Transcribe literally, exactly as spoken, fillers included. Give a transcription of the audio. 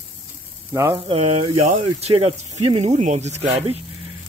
Na, äh, ja, circa vier Minuten waren es jetzt, glaube ich.